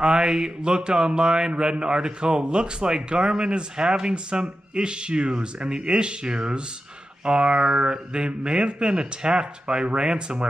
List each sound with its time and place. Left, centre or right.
0.0 s a man's voice: right